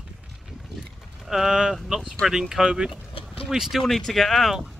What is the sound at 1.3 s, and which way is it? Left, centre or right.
Speech, centre.